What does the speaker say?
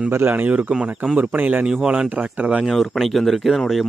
நண்பர்கள் அனைவருக்கும் வணக்கம். விற்பனையில் new Haaland tractor தாங்க விற்பனைக்கு வந்திருக்கு. இதனுடைய